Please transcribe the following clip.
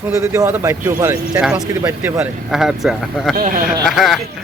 মধ্যে যদি হয়তো বাইতেও পারে, 4-5 কেজি বাইতে পারে। আচ্ছা।